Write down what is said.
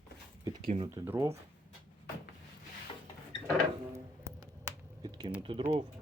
Підкинути дров. Підкинути дров.